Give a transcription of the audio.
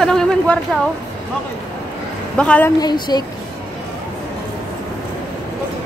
Tanungin mo yung gwardiya, oh. Bakit? Baka alam niya yung shake.